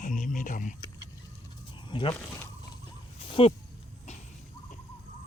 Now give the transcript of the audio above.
อันนี้ไม่ดำ นะครับ ฟึบ